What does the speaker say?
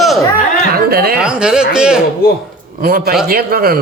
อ ขังแต่เด้ ขังแท้เด้ติ มัวไปเจ็ดว่ากัน